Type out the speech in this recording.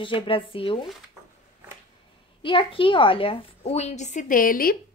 GG Brasil. E aqui, olha, o índice dele.